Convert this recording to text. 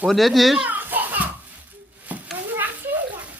O nedir?